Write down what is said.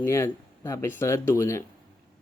เนี่ยถ้าไป search ดูเนี่ย